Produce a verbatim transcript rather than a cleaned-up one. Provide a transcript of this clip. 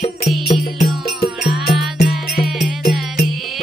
लोड़ा धरे धरे।